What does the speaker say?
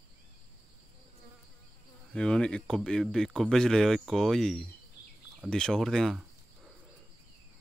Igun ikko bejileyo ikko oye 220 tenga.